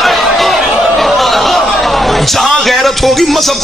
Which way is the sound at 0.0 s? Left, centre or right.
Centre.